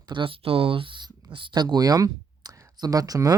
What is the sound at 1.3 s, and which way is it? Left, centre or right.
Speech, right.